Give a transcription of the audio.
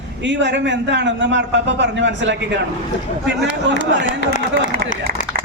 ഈ വരം എന്താണെന്ന് മാർപ്പാപ്പ പറഞ്ഞ് മനസ്സിലാക്കി കാണും. പിന്നെ ഒന്നും പറയാൻ നമുക്ക് വന്നിട്ടില്ല.